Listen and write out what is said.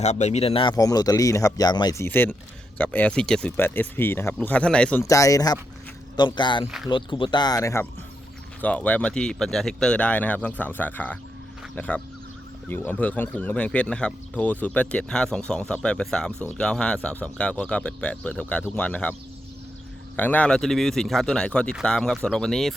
ครับใบมีดด้านหน้าพร้อมโรตารี่นะครับยางใหม่4เส้นกับ LC 708 SP นะครับลูกค้าท่านไหนสนใจนะครับ ต้องการรถคูโบต้านะครับ ก็แวะมาที่ปัญญาแทรกเตอร์ได้นะครับ ทั้ง 3 สาขา นะครับ อยู่อำเภอคลองขลุงกำแพงเพชรนะครับ โทร 0875223883 0953399988 เปิดทำการทุกวันนะครับ ครั้งหน้าเราจะรีวิวสินค้าตัวไหนคอยติดตามครับสำหรับวันนี้